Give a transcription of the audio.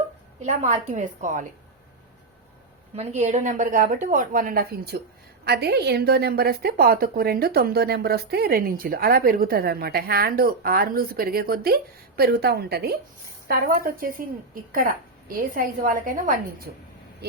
ఇలా మార్కింగ్ వేసుకోవాలి. మనకి 7వ నెంబర్ కాబట్టి 1.5 ఇంచు. అదే 8వ నెంబర్ వస్తే 1.75, 9వ నెంబర్ వస్తే 2 ఇంచులు, అలా పెరుగుతుంది అనమాట. Hand arm loose పెరిగే కొద్దీ పెరుగుతూ ఉంటుంది. తర్వాత వచ్చేసి ఇక్కడ ఏ సైజు వాళ్ళకైనా 1 ఇంచు.